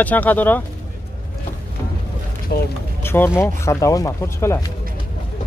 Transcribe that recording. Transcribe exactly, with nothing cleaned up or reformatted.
Чанд қадора? Чор моҳ. Ходовой мотор чӣ қадар?